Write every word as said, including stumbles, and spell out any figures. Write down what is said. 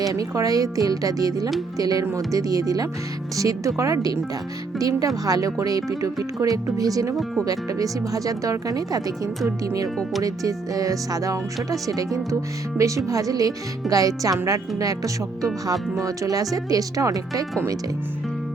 আমি কড়াইয়ে তেলটা দিয়ে দিলাম। তেলের মধ্যে দিয়ে দিলাম সিদ্ধ করা ডিমটা। ডিমটা ভালো করে এপিট ওপিট করে একটু ভেজে নেব। খুব একটা বেশি ভাজার দরকার নেই, তাতে কিন্তু ডিমের ওপরের যে সাদা অংশটা সেটা কিন্তু বেশি ভাজলে গায়ের চামড়ার একটা শক্ত ভাব চলে আসে, টেস্টটা অনেকটাই কমে যায়।